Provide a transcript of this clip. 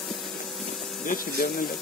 देसी देवने।